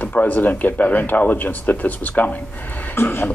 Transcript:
The president get better intelligence that this was coming? And the